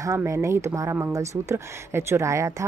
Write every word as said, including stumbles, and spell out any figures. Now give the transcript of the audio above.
हाँ, मैंने ही तुम्हारा मंगलसूत्र चुराया था।